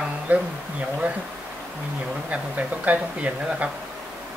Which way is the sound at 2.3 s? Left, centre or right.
Centre.